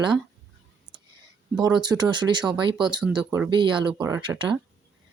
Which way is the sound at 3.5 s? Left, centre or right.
Centre.